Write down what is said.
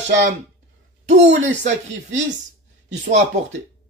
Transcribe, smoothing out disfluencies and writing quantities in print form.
Tous les sacrifices, ils sont apportés.